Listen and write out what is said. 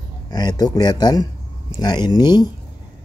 Nah, itu kelihatan. Nah, ini.